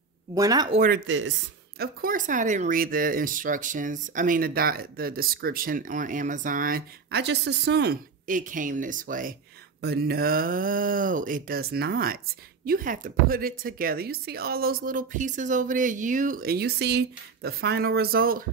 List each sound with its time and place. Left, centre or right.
0.3 s speech: centre
0.7 s speech: right
1.8 s speech: right